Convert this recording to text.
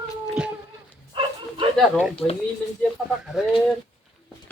બધા રોમ ભાઈની નહીં દેખાતા ઘરે.